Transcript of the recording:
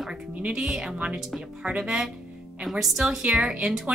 Our community and wanted to be a part of it. And we're still here in